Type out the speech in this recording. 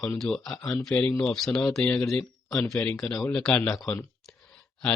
જો આ અનપેરિંગનો ઓપ્શન આવે તો અહીંયા આગળ જઈને અનપેરિંગ કરી નાખવાનું, એટલે કાઢ નાખવાનું. આ.